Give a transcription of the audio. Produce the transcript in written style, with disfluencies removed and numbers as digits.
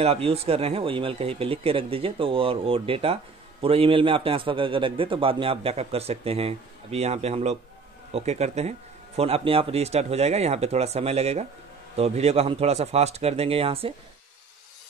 आप यूज़ कर रहे हैं वो ईमेल कहीं पे लिख के रख दीजिए, तो वो डेटा पूरा ईमेल में आप ट्रांसफ़र करके रख दें तो बाद में आप बैकअप कर सकते हैं। अभी यहाँ पे हम लोग ओके करते हैं, फ़ोन अपने आप रीस्टार्ट हो जाएगा। यहाँ पे थोड़ा समय लगेगा, तो वीडियो को हम थोड़ा सा फास्ट कर देंगे यहाँ से।